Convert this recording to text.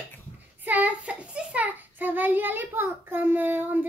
Ça va lui aller comme robe de